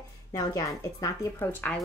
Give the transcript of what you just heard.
Now again, it's not the approach I